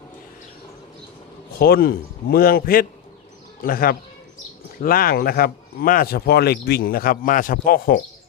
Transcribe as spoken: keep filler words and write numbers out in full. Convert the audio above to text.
คนเมืองเพชร นะครับ ล่างนะครับ มาเฉพาะเหล็กวิ่งนะครับ มาเฉพาะหก